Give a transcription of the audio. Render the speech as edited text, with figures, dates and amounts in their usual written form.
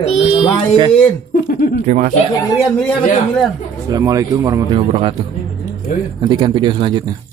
Lain. Terima kasih. Milian, milian, milian. Assalamualaikum warahmatullahi wabarakatuh. Nantikan video selanjutnya.